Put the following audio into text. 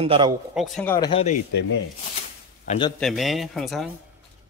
한다라고 꼭 생각을 해야 되기 때문에 안전 때문에 항상.